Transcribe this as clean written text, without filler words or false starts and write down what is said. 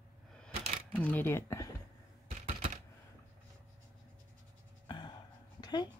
I'm an idiot. Okay.